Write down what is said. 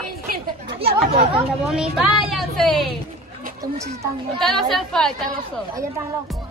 Está bonito. Váyanse. Estos muchachos están locos. Ustedes no hacen falta a nosotros. Ellos están locos.